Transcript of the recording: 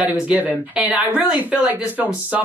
That he was given. And I really feel like this film suffers.